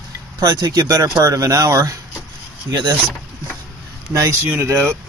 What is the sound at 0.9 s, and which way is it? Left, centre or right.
Speech, right.